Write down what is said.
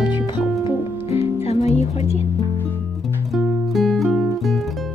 去跑步，咱们一会儿见。